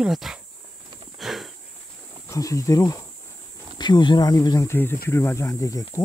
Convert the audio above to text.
큰일 났다. 가서 이대로 비옷을 안 입은 상태에서 비를 맞으면 안 되겠고.